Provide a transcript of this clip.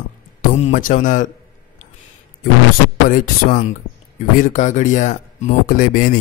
ધૂમ મચાવનાર એવું superhit song વીર કાગળિયા મોકલે બેની.